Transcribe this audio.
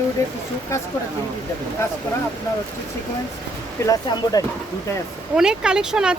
কিছু কাজ করা থ্রি পিস দেখেন, কাজ করা আপনার হচ্ছে sequence plus embroidery দুটাই আছে। অনেক কালেকশন আছে।